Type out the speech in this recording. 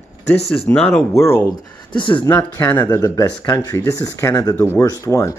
This is not a world. This is not Canada the best country. This is Canada the worst one.